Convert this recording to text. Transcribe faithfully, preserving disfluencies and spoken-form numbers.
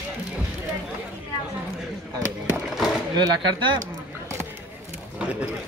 Lo de la carta.